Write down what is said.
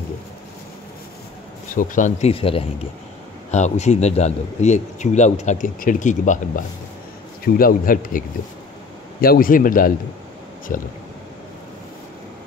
सुख शांति से रहेंगे। हाँ, उसी में डाल दो। ये चूड़ा उठा के खिड़की के बाहर बांध दो, चूड़ा उधर फेंक दो या उसी में डाल दो। चलो।